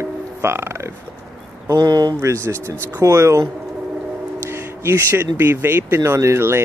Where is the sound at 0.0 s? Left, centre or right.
Right.